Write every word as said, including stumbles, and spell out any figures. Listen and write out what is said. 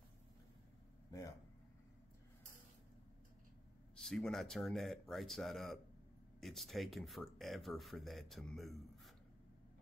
Now, see when I turn that right side up, it's taking forever for that to move.